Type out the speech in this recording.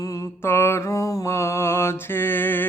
তার মাঝে।